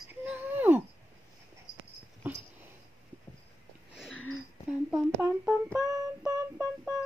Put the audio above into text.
No. Pam pam pam pam pam pam pam pam.